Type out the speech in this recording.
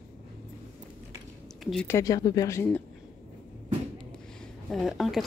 Du caviar d'aubergine. 1,99.